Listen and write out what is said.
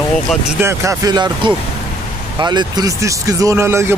Ovqat juda ham, kafelar ko'p. Hali turistik zonalarga.